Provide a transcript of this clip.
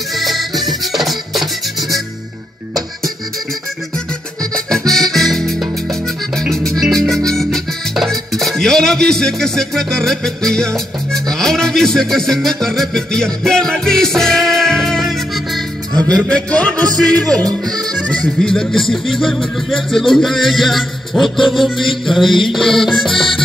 Y ahora dice que se cuenta repetía. Ahora dice que se cuenta repetía. ¡Que maldice haberme conocido! No se olvida que si mi hijo me hace a ella o todo mi cariño.